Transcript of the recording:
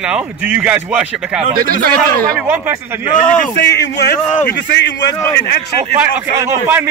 Now, do you guys worship the Kaaba? No, they don't. Find me one person said yes. You can say it in words. You can say it in words, but in action. Or find me.